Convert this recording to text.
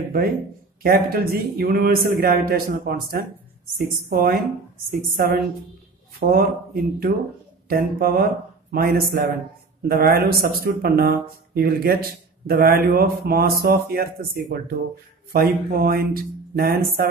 By capital G, universal gravitational constant, 6.674 into 10 power minus 11. இந்த value substitute பண்ணா we will get the value of mass of earth is equal to 5.97.